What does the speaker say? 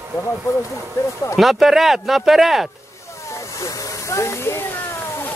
Давай, подожди, teraz tak. Наперед, наперед!